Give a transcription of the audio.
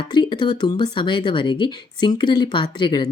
ರಾತ್ರಿ ಅಥವಾ ತುಂಬ ಸಮಯದವರೆಗೆ ಸಿಂಕ್ನಲ್ಲಿ ಪಾತ್ರೆಗಳನ್ನು.